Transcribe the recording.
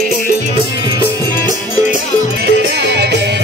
(no speech)